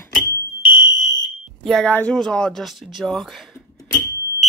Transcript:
Yeah, guys, it was all just a joke.